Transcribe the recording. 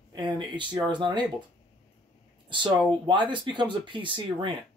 And HDR is not enabled. So why this becomes a PC rant?